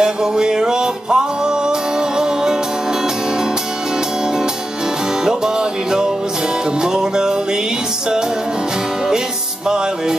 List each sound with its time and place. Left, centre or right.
0.0 s music: centre
5.2 s music: centre